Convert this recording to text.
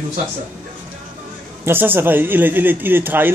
Sasa. Non, ça va, il est.